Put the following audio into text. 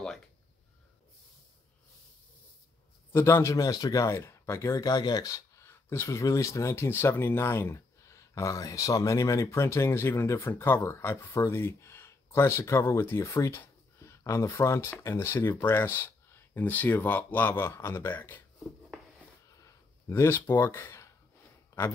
Like. The Dungeon Master Guide by Gary Gygax. This was released in 1979. I saw many, many printings, even a different cover. I prefer the classic cover with the Efreet on the front and the City of Brass in the Sea of Lava on the back. This book,